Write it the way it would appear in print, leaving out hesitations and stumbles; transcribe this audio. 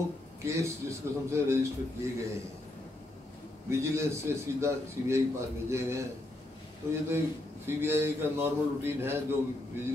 Case जिस किस्म से रजिस्टर किए गए हैं, विजिलेंस से सीधा सीबीआई के पास भेजे हुए हैं, तो ये तो सीबीआई का नॉर्मल रूटीन है जो।